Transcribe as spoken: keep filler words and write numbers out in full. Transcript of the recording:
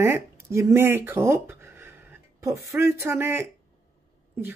Your makeup, put fruit on it, you